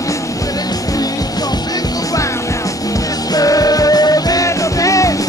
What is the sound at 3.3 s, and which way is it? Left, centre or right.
Music, left.